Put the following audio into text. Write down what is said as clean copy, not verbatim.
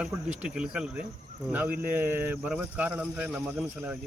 Bagalkot district Ilkal ರೀ. ನಾವು ಇಲ್ಲಿ ಬರ್ಬೇಕು ಕಾರಣ ಅಂದರೆ ನಮ್ಮ ಮಗನ ಸಲುವಾಗಿ.